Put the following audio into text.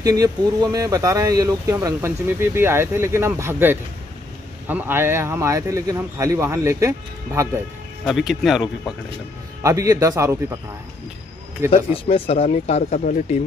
लेकिन ये पूर्व में बता रहे हैं ये लोग कि हम रंगपंचमी पे भी आए थे, लेकिन हम भाग गए थे। हम आए थे लेकिन हम खाली वाहन लेके भाग गए थे। अभी कितने आरोपी पकड़े? अभी ये 10 आरोपी पकड़ा है। सर, इसमें सराहनीय कार्य करने वाली टीम।